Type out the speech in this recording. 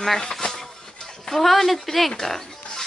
Maar vooral in het bedenken.